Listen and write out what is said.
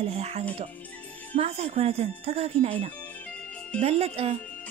ሓተቶ። መዓስ ኣይኮነትን፣ ተጋጊና ኢና። በለጠ።